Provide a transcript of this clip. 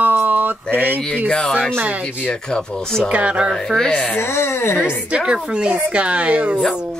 Oh, thank you so much. I actually give you a couple. We got our first sticker from these guys. Yep.